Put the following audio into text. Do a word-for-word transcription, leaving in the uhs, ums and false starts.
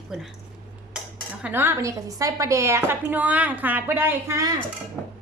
พุ่นน่ะ เนาะค่ะเนาะวันนี้ก็สิใส่ปลาแดกค่ะพี่น้องขาดบ่ได้ค่ะ